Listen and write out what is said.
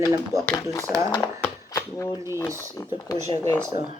Na lang po ako dun sa Woolies. Ito po siya, guys. Oh.